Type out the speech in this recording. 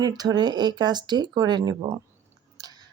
ধরে এই কাজটি করে নিব।